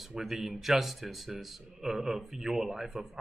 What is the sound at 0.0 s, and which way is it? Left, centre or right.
A man's voice, centre.